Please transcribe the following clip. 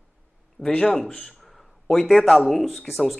Vejamos, 80 alunos, que são os